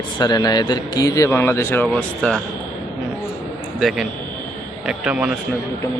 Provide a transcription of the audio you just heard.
ছাড়ে না। এদের কি যে বাংলাদেশের অবস্থা। দেখেন, একটা মানুষ না, দুটো।